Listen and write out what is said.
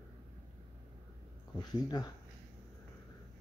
Cocina.